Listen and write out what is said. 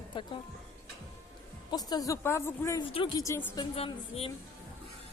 Taka pusta zupa. W ogóle już drugi dzień spędzam z nim.